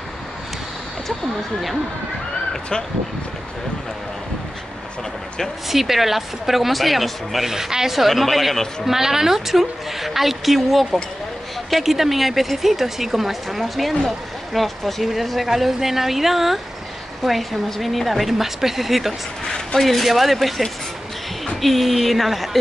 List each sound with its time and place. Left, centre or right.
5.7 s a woman's voice: centre
7.5 s a woman's voice: centre
7.9 s speech: centre
8.9 s a woman's voice: centre
15.4 s a woman's voice: centre
19.8 s speech: centre